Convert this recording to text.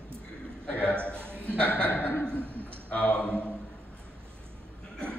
Hey guys.